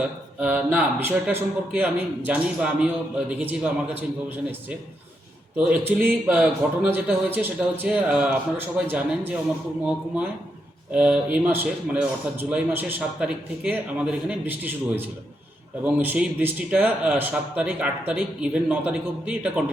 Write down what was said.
না, বিষয়টা সম্পর্কে আমি জানি বা আমিও দেখেছি বা আমার কাছে ইনফরমেশন এসছে। তো অ্যাকচুয়ালি ঘটনা যেটা হয়েছে সেটা হচ্ছে, আপনারা সবাই জানেন যে অমরপুর মহকুমায় এই মাসের, মানে অর্থাৎ জুলাই মাসের 7 তারিখ থেকে আমাদের এখানে বৃষ্টি শুরু হয়েছিল এবং সেই বৃষ্টিটা 7 তারিখ, 8 তারিখ, ইভেন 9 তারিখ অবধি এটা কন্টিনিউ।